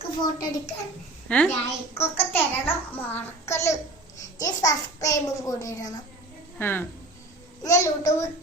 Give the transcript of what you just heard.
Photo എടുക്കാൻ ലൈക്കൊക്കെ തരണം, മറക്കല്. സബ്സ്ക്രൈബും കൂടി ഇടണം. ഞാൻ യൂട്യൂബ്.